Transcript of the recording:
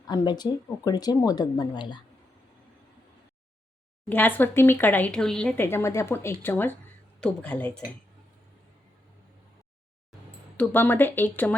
आंब्याचे उकडीचे मोदक बनवायला. गॅसवरती मी कढाई ठेवलेली आहे, त्याच्यामध्ये आपण 1 चमच तूप घालायचं आहे. तुपामध्ये 1 चमच.